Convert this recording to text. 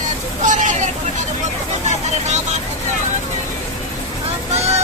కూరగాయలు పెట్టుకుంటారు, మొత్తుకున్నా సరే నా మాట.